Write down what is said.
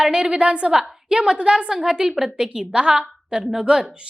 पारनेर विधानसभा या मतदारसंघातील प्रत्येकी 10, तर नगर,